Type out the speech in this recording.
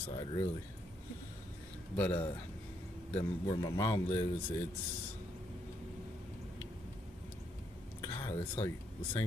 Side, really. But then where my mom lives, it's, God, it's like the same.